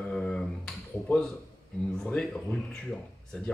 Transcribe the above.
propose une vraie rupture, c'est-à-dire